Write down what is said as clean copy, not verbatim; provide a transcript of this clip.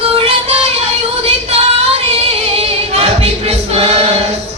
குழந்தையாய் உதித்தாரே. Happy Christmas.